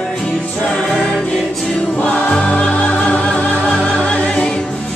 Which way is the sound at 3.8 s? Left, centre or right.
Centre.